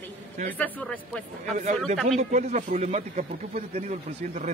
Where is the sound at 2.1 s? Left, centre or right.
Right.